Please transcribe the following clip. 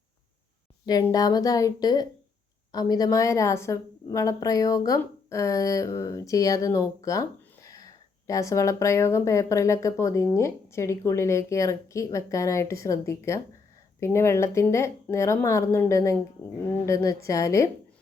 രണ്ടാമതായിട്ട് അമിതമായ രാസവളപ്രയോഗം ചെയ്യാതെ നോക്കുക. രാസവളപ്രയോഗം പേപ്പറിലൊക്കെ പൊതിഞ്ഞ് ചെടിക്കുള്ളിലേക്ക് ഇറക്കി വെക്കാനായിട്ട് ശ്രദ്ധിക്കുക. പിന്നെ വെള്ളത്തിന്റെ നിറം മാറുന്നുണ്ടെന്ന് വെച്ചാൽ.